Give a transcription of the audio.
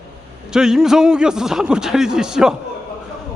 저 임성욱이었어서 한 골짜리지, 씨발.